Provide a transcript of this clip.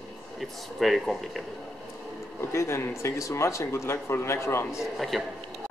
It's very complicated. Okay, then thank you so much and good luck for the next rounds. Thank you.